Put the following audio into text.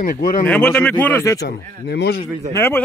Ne guram, Nemoj da me guraš, dečko. Ne možeš da izađeš. Nemoj.